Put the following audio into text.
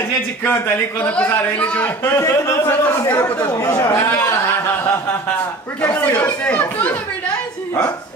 De canto ali quando acusaram ele de... Por que que não foi você? Por que que não foi você? Matou, na verdade. Hã?